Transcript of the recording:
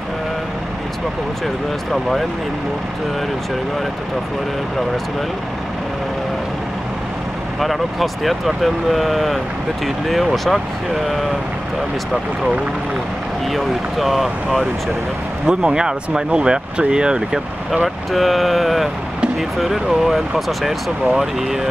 Bil som har kommet kjørende Strandveien inn mot rundkjøringa rett utafor Bragernestunnelen. Her er nok hastighet vært en betydelig årsak. Det har mista kontrollen i og ut av rundkjøringa. Hvor mange er det som er involvert i ulykken? Det har vært bilfører og en passasjer som var i